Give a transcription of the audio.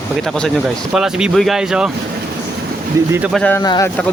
Pakita ko sa inyo, guys. Pala si B-Boy, guys, oh. Dito pa siya nagtakod.